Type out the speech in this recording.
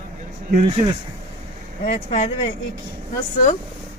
Görüşürüz. Evet Ferdi Bey, ilk nasıl?